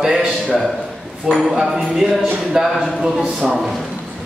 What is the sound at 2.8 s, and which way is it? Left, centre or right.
Speech, centre.